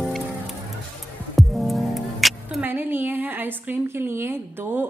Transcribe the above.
तो मैंने लिए हैं आइसक्रीम के लिए 2।